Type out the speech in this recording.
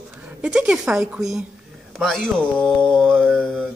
E te che fai qui? Ma io.